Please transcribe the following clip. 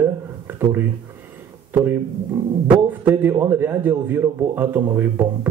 ktorý bol vtedy, on riadil výrobu atomovej bomby.